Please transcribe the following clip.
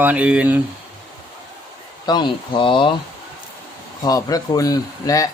ก่อนอื่น ต้องขอขอบพระคุณและ